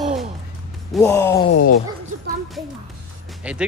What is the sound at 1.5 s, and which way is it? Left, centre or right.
Speech, left.